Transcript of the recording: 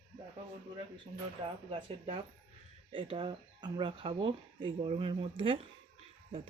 দেখো বন্ধুরা, কি সুন্দর ডাব, গাছের ডাব। এটা আমরা খাবো এই গরমের মধ্যে।